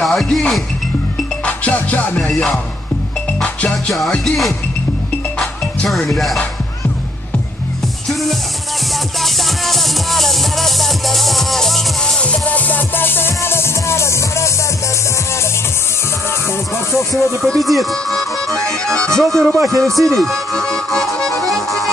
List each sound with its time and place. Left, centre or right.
0.0 s speech: centre
1.4 s music: left
4.1 s speech: centre
5.9 s speech: centre
8.1 s music: centre; by 14.5 s left
17.4 s speech: centre